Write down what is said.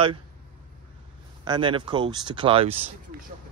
And then of course to close.